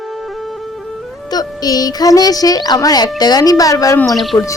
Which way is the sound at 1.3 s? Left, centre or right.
Left.